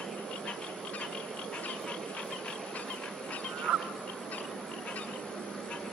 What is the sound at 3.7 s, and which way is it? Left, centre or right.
Goose, right.